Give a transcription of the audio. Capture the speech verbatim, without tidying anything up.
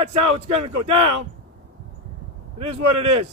That's how it's gonna go down. It is what it is.